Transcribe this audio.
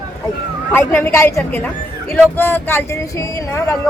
ऐक ऐक ना, मी काय विचार केला की लोक कालच्या दिवशी ना रंग.